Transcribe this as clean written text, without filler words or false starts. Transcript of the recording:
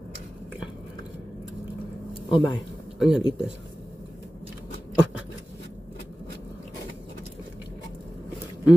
Oh my, I'm gonna eat this.